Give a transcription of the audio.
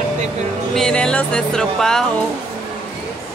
Miren los estropajos.